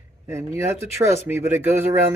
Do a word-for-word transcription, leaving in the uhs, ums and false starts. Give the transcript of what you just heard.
And you have to trust me, but it goes around.